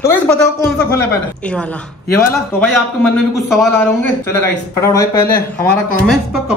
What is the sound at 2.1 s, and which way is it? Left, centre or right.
Speech, centre.